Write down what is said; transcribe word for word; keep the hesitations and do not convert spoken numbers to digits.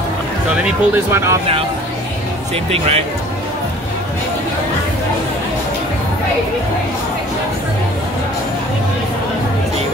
So let me pull this one off now. Same thing, right? See.